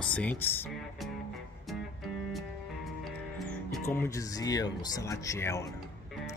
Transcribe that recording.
Inocentes. E como dizia o Salatiel,